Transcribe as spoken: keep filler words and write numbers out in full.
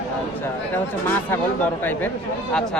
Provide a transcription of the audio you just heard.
আচ্ছা, এটা হচ্ছে মা ছাগল, বড় টাইপের। আচ্ছা।